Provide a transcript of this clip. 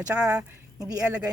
At saka, hindi alaga.